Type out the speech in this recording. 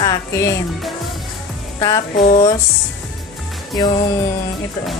Akin. Tapos, yung ito, oh.